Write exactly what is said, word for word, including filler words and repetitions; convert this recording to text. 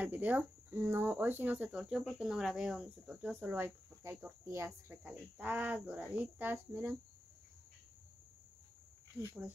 El video. No, hoy sí no se torció porque no grabé donde se torció, solo hay porque hay tortillas recalentadas, doraditas, miren. Y por eso.